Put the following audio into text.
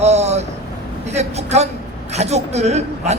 이제 북한 가족들을.